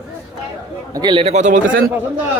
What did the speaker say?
Uncle, এটা কত বলতেছেন?